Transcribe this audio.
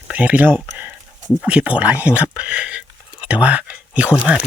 เป็นไงพี่น้อง อู้ เห็ดเผาะหลายแฮงครับ แต่ว่ามีคนมาพี่